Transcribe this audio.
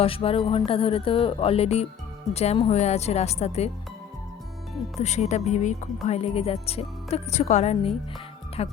10-12 ঘন্টা ধরে তো অলরেডি জ্যাম হয়ে আছে রাস্তাতে, তো সেটা ভেবেই খুব ভয় লেগে যাচ্ছে। তো কিছু করার নেই।